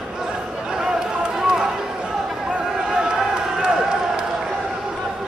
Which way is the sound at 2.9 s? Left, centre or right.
Centre.